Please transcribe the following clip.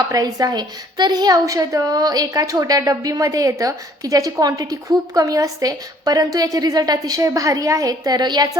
वापरायचं आहे. तर हे औषध एका छोट्या डब्बीमध्ये येतं की ज्याची क्वांटिटी खूप कमी असते, परंतु याचे रिझल्ट अतिशय भारी आहे. तर याचं